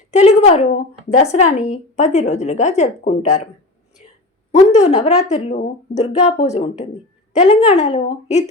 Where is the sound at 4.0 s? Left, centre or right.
Left.